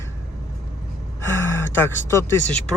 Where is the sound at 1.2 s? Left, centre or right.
Centre.